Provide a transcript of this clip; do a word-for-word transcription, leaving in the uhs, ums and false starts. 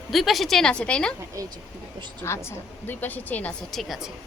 দুই পাশে চেন আছে, তাই না? হ্যাঁ, এই যে দুই পাশে। আচ্ছা, দুই পাশে চেন আছে, ঠিক আছে।